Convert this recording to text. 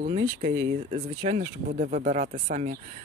Полуничка і, звичайно, що буде вибирати самі.